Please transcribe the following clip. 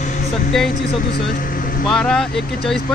87671241.